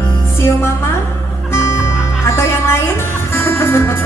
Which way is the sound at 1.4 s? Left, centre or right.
Left.